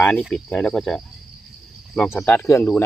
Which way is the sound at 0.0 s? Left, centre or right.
Centre.